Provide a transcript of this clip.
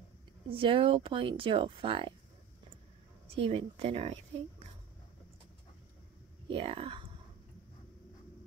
0.05. It's even thinner, I think. Yeah.